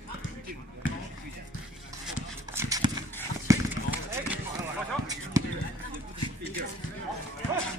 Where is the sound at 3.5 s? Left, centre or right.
Centre.